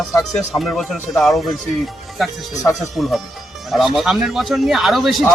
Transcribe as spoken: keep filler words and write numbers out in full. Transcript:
Success, সামনের বছরে সেটা আরো বেশি সাকসেসফুল সাকসেসফুল হবে। আর আমার সামনের বছর নিয়ে আরো বেশি।